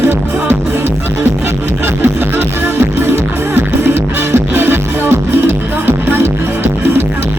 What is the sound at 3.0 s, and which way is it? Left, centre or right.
Music, right.